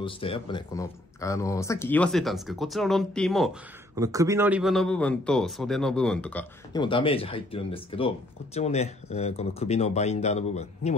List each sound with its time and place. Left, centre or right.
0.0 s a man's voice: centre
3.9 s a man's voice: centre; by 11.0 s left